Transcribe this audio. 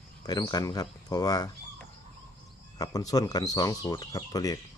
ไปนำกันครับ เพราะว่า ครับมันส้นกันสองสูตรครับตัวเลข